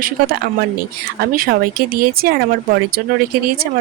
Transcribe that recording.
মানসিকতা আমার নেই। আমি সবাইকে দিয়েছি আর আমার বরের জন্য রেখে দিয়েছি। আমার।